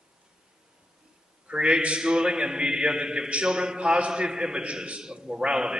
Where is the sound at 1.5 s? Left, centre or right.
Right.